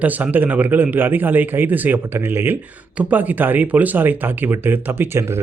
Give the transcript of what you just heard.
சந்தேக நபர்கள் இன்று அதிகாலை கைது செய்யப்பட்ட நிலையில் துப்பாக்கிதாரி போலீசாரை தாக்கிவிட்டு தப்பிச் சென்றிருந்தார்.